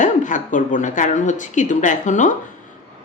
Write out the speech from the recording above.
ভাগ করব না, কারণ হচ্ছে কি তোমরা এখনও।